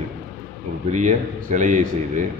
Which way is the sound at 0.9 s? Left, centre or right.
Right.